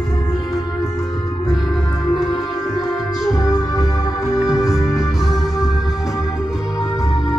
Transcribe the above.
We will make the choice.